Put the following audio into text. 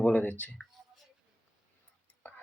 বলে দিচ্ছি।